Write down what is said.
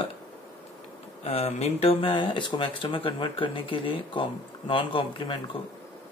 Min term में आया, इसको मैक्स टर्म में कन्वर्ट करने के लिए नॉन कॉम्प्लीमेंट को।